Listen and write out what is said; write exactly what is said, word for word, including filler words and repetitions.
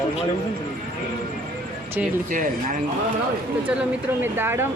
Jail. તો ચલો મિત્રો, મેં દાડમ.